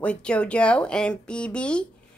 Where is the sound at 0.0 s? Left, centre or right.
Centre.